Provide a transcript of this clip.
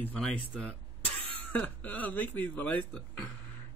2012. 2012.